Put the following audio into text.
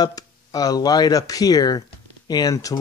Up a light up here and to